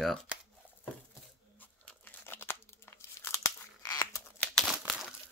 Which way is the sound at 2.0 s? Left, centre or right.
Left.